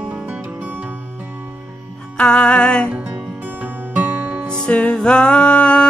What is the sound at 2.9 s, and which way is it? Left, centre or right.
Music, right.